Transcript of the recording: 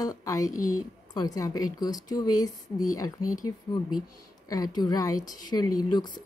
LIE, for example, it goes two ways. The alternative would be to write Shirley looks.